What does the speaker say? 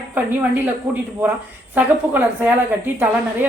பண்ணி வண்டியில் கூட்டிகிட்டு போகிறான். சகப்பு கலர் சேலை கட்டி தலை நிறைய.